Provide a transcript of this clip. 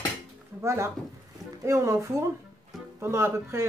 Voilà. Et on enfourne pendant à peu près.